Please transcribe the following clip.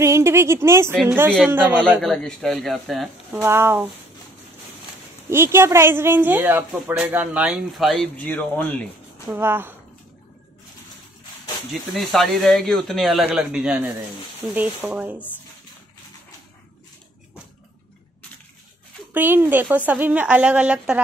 Print भी कितने सुंदर सुंदर है, एकदम अलग अलग स्टाइल के आते हैं। वाह, ये क्या प्राइस रेंज है? ये आपको पड़ेगा 950 ओनली। वाह, जितनी साड़ी रहेगी उतनी अलग अलग डिजाइने रहेगी। देखो गाइस, प्रिंट देखो, सभी में अलग अलग तरह।